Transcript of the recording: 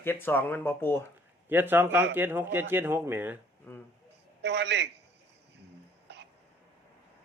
72 มันบ่ปู่ 72 27 67 76 แหม แต่ว่าเลข